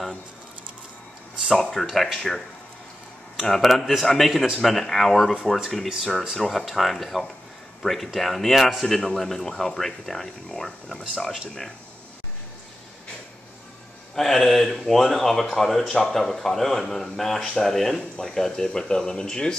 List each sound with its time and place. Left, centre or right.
1.4 s speech: centre
8.8 s speech: centre
14.1 s speech: centre